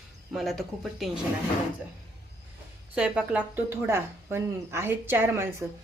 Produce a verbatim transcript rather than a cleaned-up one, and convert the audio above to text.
मला तर खूपच टेन्शन आहे त्यांचं. स्वयंपाक लागतो थोडा, पण आहेत चार माणसं.